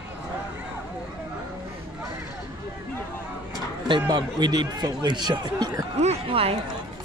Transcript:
Hey, Mom, we need Felicia here. Why?